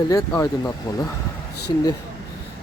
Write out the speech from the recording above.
LED aydınlatmalı. Şimdi.